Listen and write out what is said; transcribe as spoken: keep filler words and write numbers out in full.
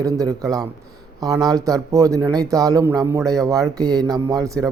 இருந்திருக்கலாம். ஆனால் தற்போது நினைத்தாலும் நம்முடைய வாழ்க்கையை நம்மால் சிறப்பாக.